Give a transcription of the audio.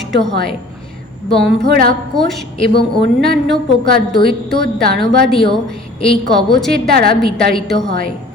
হয়। ব্রহ্মরাক্ষস এবং অন্যান্য প্রকার দৈত্য দানবাদিও এই কবচের দ্বারা বিতাড়িত হয়।